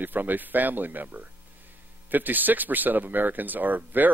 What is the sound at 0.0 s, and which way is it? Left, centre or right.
Speech, right.